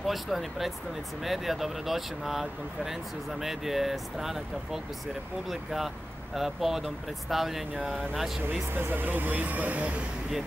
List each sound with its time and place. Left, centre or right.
0.0 s speech: centre
8.5 s speech: right